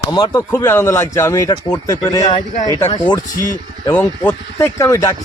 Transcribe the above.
আমার তো খুবই আনন্দ লাগছে, আমি এটা করতে পেরে, এটা করছি এবং প্রত্যেককে আমি ডাকছি।